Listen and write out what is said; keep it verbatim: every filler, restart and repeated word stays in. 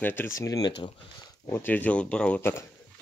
На тридцать миллиметров. Вот я делал, брал вот так.